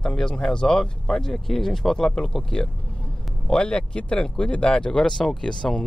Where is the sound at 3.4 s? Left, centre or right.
Left.